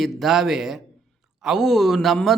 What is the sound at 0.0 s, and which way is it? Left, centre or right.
Speech, centre.